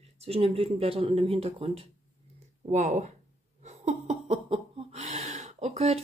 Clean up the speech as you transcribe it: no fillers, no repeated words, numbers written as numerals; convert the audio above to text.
Zwischen den Blütenblättern und dem Hintergrund. Wow. Oh Gott.